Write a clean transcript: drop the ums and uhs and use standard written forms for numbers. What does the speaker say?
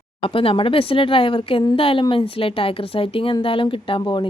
അപ്പോൾ നമ്മുടെ ബസ്സിലെ ഡ്രൈവർക്ക് എന്തായാലും മനസ്സിലായി ടൈഗർ സൈറ്റിങ് എന്തായാലും കിട്ടാൻ പോകണില്ല.